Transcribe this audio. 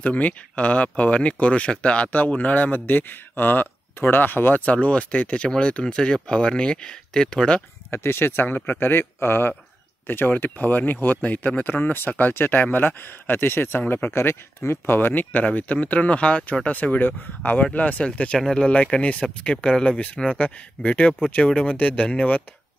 तुम्ही फवारणी करू शकता. आता उन्हाळ्यामध्ये थोडा हवा चालू असते, त्याच्यामुळे तुमचं जे फवारणी आहे ते थोडं अतिशय चांगल्या प्रकारे त्याच्यावरती फवारणी होत नाही. तर मित्रांनो, सकाळच्या टायमाला अतिशय चांगल्या प्रकारे तुम्ही फवारणी करावी. तर मित्रांनो, हा छोटासा व्हिडिओ आवडला असेल तर चॅनलला लाईक आणि सबस्क्राईब करायला विसरू नका. भेटूया पुढच्या व्हिडिओमध्ये. धन्यवाद.